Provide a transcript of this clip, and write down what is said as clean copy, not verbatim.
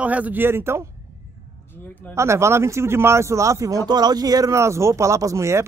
O resto do dinheiro, então? Ah, né? Vai na 25 de março lá, filho. Vamos torar o dinheiro nas roupas lá pras mulheres.